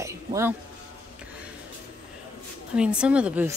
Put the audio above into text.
Well, I mean, some of the booths